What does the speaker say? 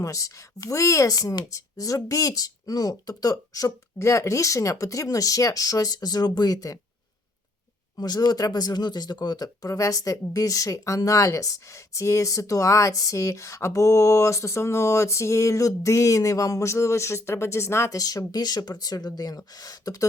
Виясніть, зробіть, ну, тобто, щоб для рішення потрібно ще щось зробити. Можливо, треба звернутися до когось, провести більший аналіз цієї ситуації, або стосовно цієї людини, вам, можливо, щось треба дізнатися, щоб більше про цю людину. Тобто